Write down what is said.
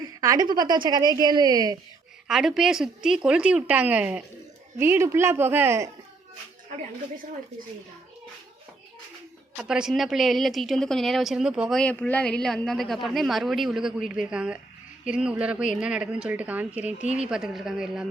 அடுப்பு பற்ற வச்ச கதையை கேளு. அடுப்பே சுற்றி கொளுத்தி விட்டாங்க. வீடு ஃபுல்லாக புகை. அப்படி அங்கே பேசுகிற மாதிரி பேசுறீங்களா? அப்புறம் சின்ன பிள்ளைய வெளியில் தூக்கிட்டு வந்து கொஞ்சம் நேரம் வச்சிருந்து புகையை ஃபுல்லாக வெளியில் வந்ததுக்கப்புறம் தான் மறுபடியும் உள்ளுக்க கூட்டிகிட்டு போயிருக்காங்க. இருங்க, உள்ளார போய் என்ன நடக்குதுன்னு சொல்லிட்டு காமிக்கிறேன். டிவி பார்த்துக்கிட்டு இருக்காங்க எல்லாமே.